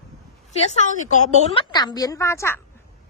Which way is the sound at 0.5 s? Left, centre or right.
Left.